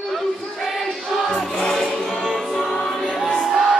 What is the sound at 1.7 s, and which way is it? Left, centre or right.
Music, centre.